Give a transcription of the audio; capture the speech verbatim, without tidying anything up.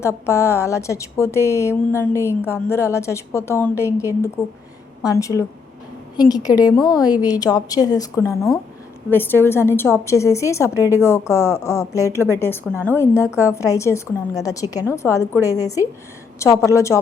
తప్ప అలా చచ్చిపోతే ఏముందండి, ఇంకా అందరూ అలా చచ్చిపోతూ ఉంటే ఇంకెందుకు మనుషులు. ఇంక ఇక్కడేమో ఇవి చాప్ చేసేసుకున్నాను. వెజిటేబుల్స్ అన్నీ చాప్ చేసేసి సపరేట్గా ఒక ప్లేట్లో పెట్టేసుకున్నాను. ఇందాక ఫ్రై చేసుకున్నాను కదా చికెను, సో అది కూడా వేసేసి చాపర్లో చాప్.